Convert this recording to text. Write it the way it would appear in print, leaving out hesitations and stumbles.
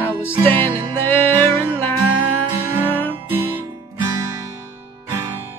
I was standing there in line.